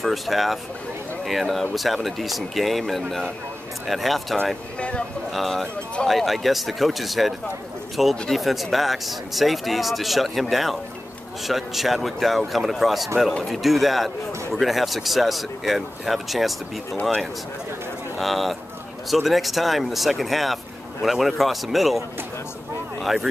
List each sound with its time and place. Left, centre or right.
0.0 s speech: centre
4.7 s speech: centre
5.3 s speech: centre
18.1 s speech: centre